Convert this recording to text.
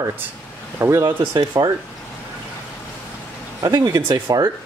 Are we allowed to say fart? I think we can say fart.